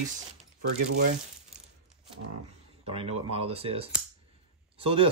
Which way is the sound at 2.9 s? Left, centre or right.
Centre.